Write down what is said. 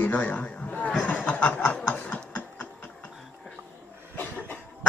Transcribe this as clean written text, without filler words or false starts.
No ya.